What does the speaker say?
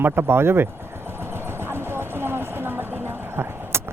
নাম্বারটা পাওয়া যাবে? আমি তো অচেনা মানুষকে নাম্বার দিই না। হ্যাঁ।